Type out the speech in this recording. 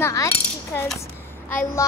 Not because I